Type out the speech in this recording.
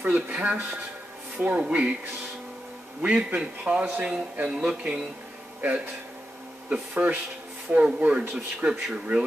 For the past 4 weeks, we've been pausing and looking at the first four words of Scripture, really.